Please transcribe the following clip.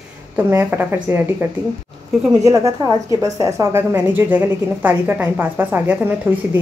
तो मैं फटाफट से रेडी करती हूँ, क्योंकि मुझे लगा था आज के बस ऐसा होगा कि मैनेज हो जाएगा, लेकिन इफ्तारी का टाइम पास पास आ गया था। मैं थोड़ी सी देर।